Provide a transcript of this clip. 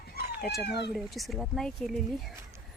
त्याच्यामुळे व्हिडिओची सुरुवात नाही केलेली.